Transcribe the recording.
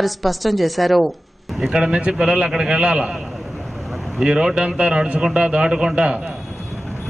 స్పష్టం చేశారు. ఇక్కడ నుంచి పిల్లలు అక్కడికి వెళ్ళాలా, ఈ రోడ్డు అంతా నడుచుకుంటా దాటుకుంటా.